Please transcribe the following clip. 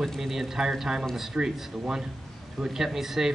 With me the entire time on the streets, the one who had kept me safe.